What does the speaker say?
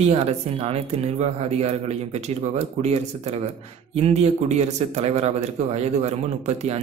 இந்திய அரசின் அனைத்து நிர்வாக அதிகாரங்களையும் பெற்றிருப்பவர் குடியரசுத் தலைவர். இந்திய குடியரசுத் தலைவராவதற்கு வயது வரம்பு 35.